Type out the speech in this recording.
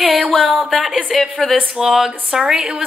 Okay, well, that is it for this vlog. Sorry it was